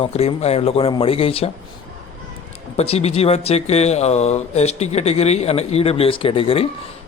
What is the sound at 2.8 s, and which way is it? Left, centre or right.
Speech, left.